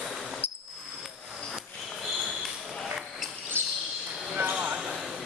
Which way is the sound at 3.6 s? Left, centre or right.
Right.